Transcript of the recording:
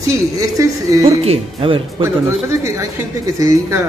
Sí, este es... ¿Por qué? A ver, cuéntanos. Bueno, lo que pasa es que hay gente que se dedica